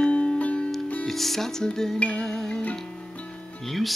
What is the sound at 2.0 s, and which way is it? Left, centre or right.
Music, left.